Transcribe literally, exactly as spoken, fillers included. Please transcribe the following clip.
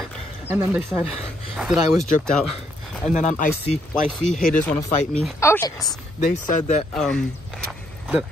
And then they said that I was dripped out. And then I'm icy, wifey, haters wanna fight me. Oh, shit. They said that, um, that